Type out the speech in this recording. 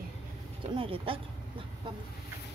Chỗ này để tách. Nào, cầm.